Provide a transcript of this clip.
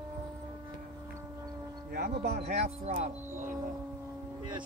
Yeah, I'm about half throttle. Oh, yeah.